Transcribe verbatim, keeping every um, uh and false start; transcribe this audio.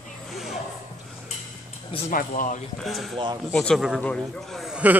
This is my vlog. It's a vlog. What's up, everybody?